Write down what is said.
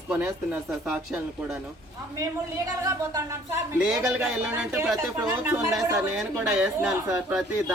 కొనేస్తున్నారు sir సాక్ష్యాలను కూడాను. మేము legal గా పోతున్నాం సార్. లీగల్ గా వెళ్ళాలంటే ప్రతి ప్రూఫ్స్ ఉన్నాయి సార్. నేను కూడా వేసినాను సార్ ప్రతి.